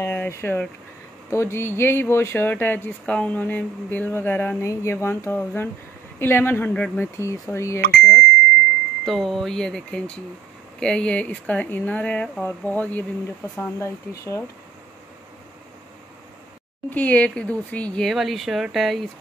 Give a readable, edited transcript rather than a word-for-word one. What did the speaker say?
Shirt. तो जी यही वो शर्ट है जिसका उन्होंने बिल वगैरह नहीं, ये 1100 में थी सॉरी ये शर्ट। तो ये देखें जी कि ये इसका इनर है और बहुत ये भी मुझे पसंद आई थी शर्ट। की एक दूसरी ये वाली शर्ट है, इसको।